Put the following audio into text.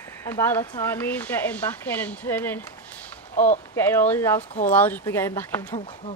And by the time he's getting back in and turning up, getting all his house cool, I'll just be getting back in from club.